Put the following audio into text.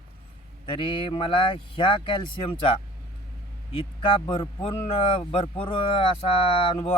तरी मला ह्या कॅल्शियमचा इतका भरपूर भरपूर असा अनुभव.